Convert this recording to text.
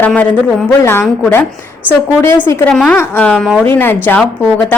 மாதிரி இருந்து ரொம்ப லாங் கூட. ஸோ கூடிய சீக்கிரமாக மறுபடியும் நான் ஜாப் போகத்தான்.